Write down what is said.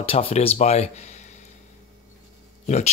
Tough it is by, you know,